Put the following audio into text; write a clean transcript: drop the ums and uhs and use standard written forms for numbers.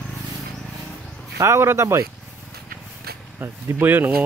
Ah, ko ta boy. Di boy yun.